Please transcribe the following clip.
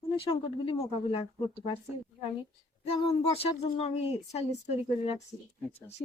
মানে সংকটগুলি মোকাবিলা করতে পারছি আমি। যেমন বর্ষার জন্য আমি সাইলেজ তৈরি করে রাখছি। আচ্ছা।